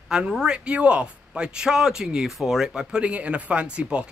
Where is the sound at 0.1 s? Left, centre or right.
Centre.